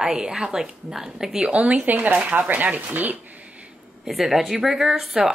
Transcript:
I have like none. Like the only thing that I have right now to eat is a veggie burger, so